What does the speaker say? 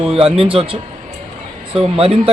అందించవచ్చు. సో మరింత.